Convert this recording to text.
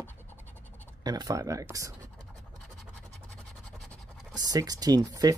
And a 5X. 1650.